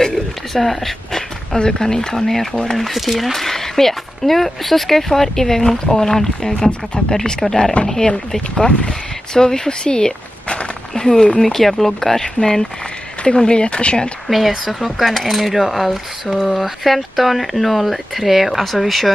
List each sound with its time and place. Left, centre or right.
0.0 s a sound: centre
1.6 s speech: centre
12.2 s speech: centre
14.7 s speech: centre